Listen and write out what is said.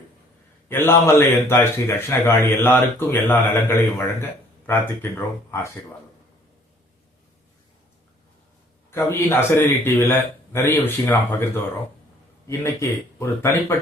எல்லாம் வல்ல என் தாய் ஸ்ரீ தட்சிணகாளி எல்லாருக்கும் எல்லா நலங்களையும் வழங்க பிரார்த்திக்கின்றோம். ஆசீர்வாதம். கவியின் அசரீரி டிவியில நிறைய விஷயங்கள் நாம் பகிர்ந்து வரோம். இன்னைக்கு ஒரு தனிப்பட்ட